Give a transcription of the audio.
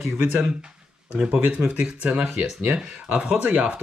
Wycen powiedzmy w tych cenach jest, nie? A wchodzę ja w to.